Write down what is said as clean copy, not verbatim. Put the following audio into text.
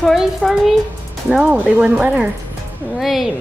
Toys for me? No, they wouldn't let her. Lame.